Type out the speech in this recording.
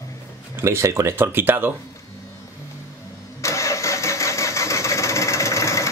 ¿Veis el conector quitado?